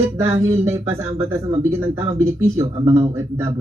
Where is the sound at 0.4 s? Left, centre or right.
Centre.